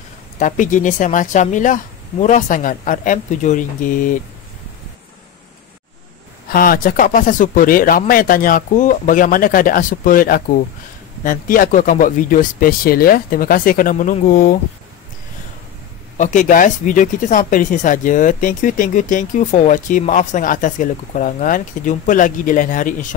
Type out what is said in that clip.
Tapi jenis yang macam ni lah, murah sangat, RM7. Ha, cakap pasal Super Red, ramai yang tanya aku bagaimana keadaan Super Red aku. Nanti aku akan buat video special ya. Terima kasih kerana menunggu. Okay guys, video kita sampai di sini saja. Thank you, thank you, thank you for watching. Maaf sangat atas segala kekurangan. Kita jumpa lagi di lain hari, insya.